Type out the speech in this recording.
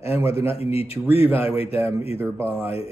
and whether or not you need to reevaluate them either by